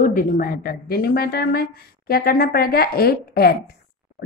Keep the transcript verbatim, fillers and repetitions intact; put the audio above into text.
Denominator. Denominator में क्या करना पड़ेगा? Eight add.